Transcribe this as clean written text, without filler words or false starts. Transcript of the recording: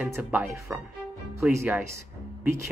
To buy it from. Please guys, be careful.